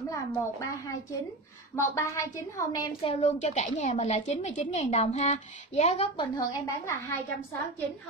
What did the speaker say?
Là 1329. 1329 hôm nay em sale luôn cho cả nhà mình là 99.000 đồng ha. Giá gốc bình thường em bán là 269.